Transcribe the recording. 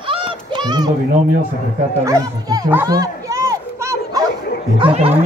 Segundo binomio se percata de un sospechoso. Intenta huir.